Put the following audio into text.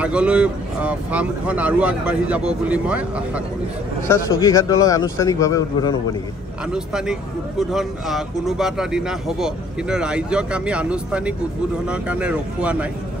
আগলৈ ফাৰ্মখন আৰু আগবাঢ়ি যাব বুলি মই আশা কৰিছোঁ। ছাৰ, চকীঘাট দলং আনুষ্ঠানিকভাৱে উদ্বোধন হ'ব নেকি? আনুষ্ঠানিক উদ্বোধন কোনোবা এটা দিনা হ'ব, কিন্তু ৰাইজক আমি আনুষ্ঠানিক উদ্বোধনৰ কাৰণে ৰখোৱা নাই।